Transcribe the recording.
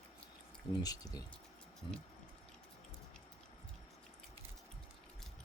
이놈의 새끼들. 응?